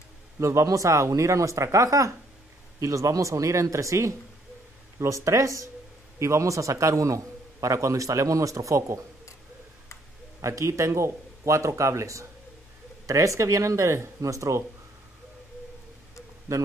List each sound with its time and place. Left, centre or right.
0.4 s a man's voice: right
10.4 s a man's voice: right
16.5 s a man's voice: right